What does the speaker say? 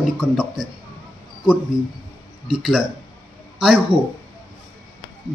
Conducted could be declared. I hope.